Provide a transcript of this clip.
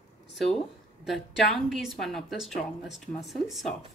So the tongue is one of the strongest muscles of